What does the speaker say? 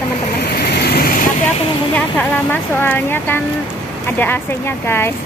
Teman-teman. Tapi aku nunggunya agak lama soalnya kan ada AC-nya guys.